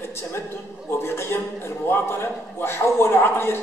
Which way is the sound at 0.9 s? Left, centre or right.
Left.